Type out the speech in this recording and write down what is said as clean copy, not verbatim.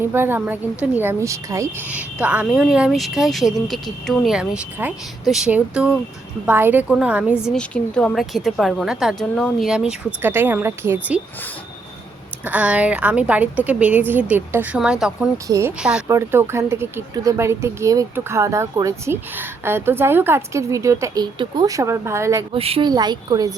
শনিবার আমরা কিন্তু নিরামিষ খাই, তো আমিও নিরামিষ খাই, সেদিনকে কিট্টুও নিরামিষ খায়। তো সেহেতু বাইরে কোনো আমিষ জিনিস কিন্তু আমরা খেতে পারবো না, তার জন্য নিরামিষ ফুচকাটাই আমরা খেয়েছি। আর আমি বাড়ির থেকে বেরিয়েছি 1:30টার সময়, তখন খেয়ে তারপর তো ওখান থেকে কিট্টুদের বাড়িতে গিয়েও একটু খাওয়া দাওয়া করেছি। তো যাই হোক, আজকের ভিডিওটা এইটুকু। সবার ভালো লাগবে অবশ্যই লাইক করে।